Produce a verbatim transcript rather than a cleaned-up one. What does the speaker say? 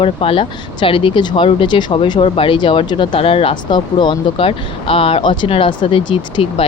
পালা। চারিদিকে ঝড় উঠেছে, সবাই সবার বাড়ি যাওয়ার জন্য তারা, রাস্তাও পুরো অন্ধকার, আর অচেনা রাস্তাতে জিৎ ঠিক।